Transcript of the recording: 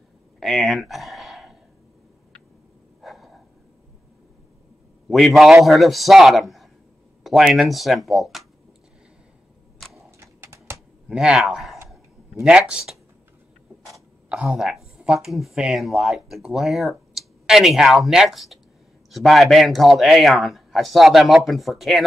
And we've all heard of Sodom, plain and simple. Now, next, oh, that fucking fan light, the glare. Anyhow, next is by a band called Aeon. I saw them open for Candle.